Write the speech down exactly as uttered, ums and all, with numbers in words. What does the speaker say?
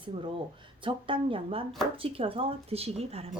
있으므로 적당량만 꼭 지켜서 드시기 바랍니다.